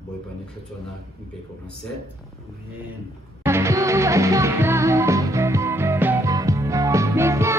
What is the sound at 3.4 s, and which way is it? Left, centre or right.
Music, centre.